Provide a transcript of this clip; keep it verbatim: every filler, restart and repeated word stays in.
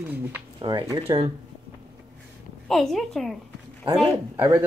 All right, your turn. Hey, it's your turn. I read. I read the